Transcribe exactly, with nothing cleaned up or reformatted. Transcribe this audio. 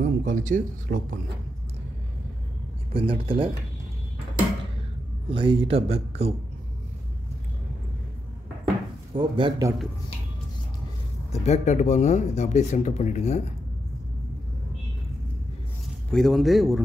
முக்கால் inch slope பண்ணணும். இப்போ இந்த இடத்துல லைட்டாக பேக் கர்வ், இப்போது பேக் டாட்டு, இந்த பேக் டாட்டு பாருங்கள், இதை அப்படியே சென்டர் பண்ணிவிடுங்க. இப்போ இதை வந்து ஒரு